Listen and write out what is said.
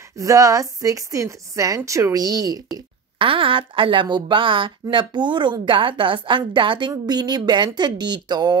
The 16th century. At alam mo ba na purong gatas ang dating binibenta dito?